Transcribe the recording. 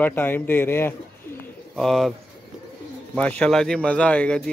Time दे रहे हैं और माशाल्लाह जी मज़ा आएगा जी।